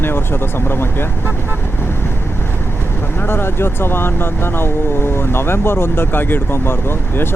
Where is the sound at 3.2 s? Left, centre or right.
Left.